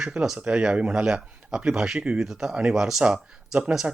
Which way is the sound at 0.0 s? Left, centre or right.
Centre.